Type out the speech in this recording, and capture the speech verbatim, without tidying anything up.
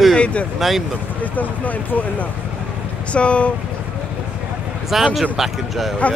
Aiden. Name them. It's not important now. So. Is Anjem back in jail?